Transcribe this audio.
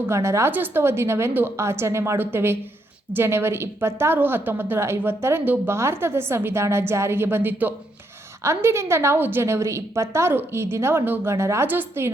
ಗಣರಾಜ್ಯೋತ್ಸವ ದಿನವೆಂದು ಆಚರಣೆ ಮಾಡುತ್ತೇವೆ. ಜನವರಿ 26, 1950ರಂದು ಭಾರತದ ಸಂವಿಧಾನ ಜಾರಿಗೆ ಬಂದಿತ್ತು. ಅಂದಿನಿಂದ ನಾವು ಜನವರಿ 26 ಈ ದಿನವನ್ನು ಗಣರಾಜ್ಯೋತ್ಸವ.